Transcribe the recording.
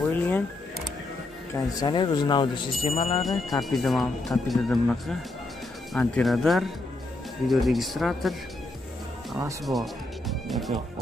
Qo'yilgan. Konditsioner, o'zini audio sistemalari, torpedada bunaqa antiradar, videoregistrator hammasi bor. Yo'q.